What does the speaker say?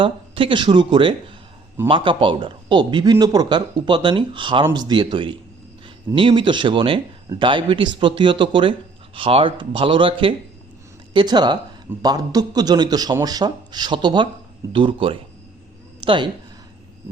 থেকে শুরু করে মাকা পাউডার ও বিভিন্ন প্রকার উপাদানই হার্মস দিয়ে তৈরি। নিয়মিত সেবনে ডায়াবেটিস প্রতিহত করে, হার্ট ভালো রাখে, এছাড়া বার্ধক্যজনিত সমস্যা শতভাগ দূর করে। তাই।